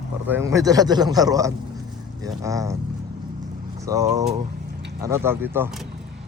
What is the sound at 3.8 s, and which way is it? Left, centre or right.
Speech, centre.